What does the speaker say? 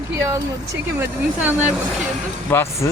İyi olmadı, çekemedim. İnsanlar bakıyordu. Baksın.